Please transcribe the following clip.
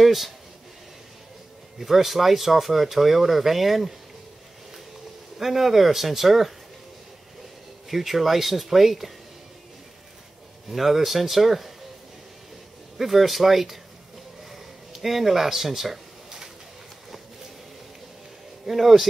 Reverse lights off a Toyota van. Another sensor. Future license plate. Another sensor. Reverse light. And the last sensor. You notice